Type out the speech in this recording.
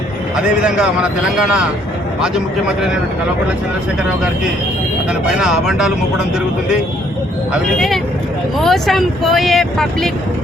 అదేవిధంగా మన తెలంగాణ మాజీ ముఖ్యమంత్రి అయినటువంటి కల్వకుంట్ల చంద్రశేఖరరావు గారికి అతని పైన అభండాలు మోపడం జరుగుతుంది. అవినీతి మోసం పోయే పబ్లిక్.